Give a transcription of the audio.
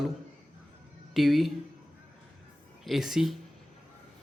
TV, AC.